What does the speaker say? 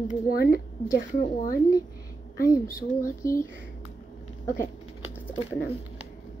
One different one. I am so lucky. Okay, let's open them.